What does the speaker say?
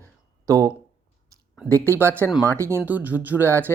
তো দেখতেই পাচ্ছেন মাটি কিন্তু ঝুরঝুরে আছে।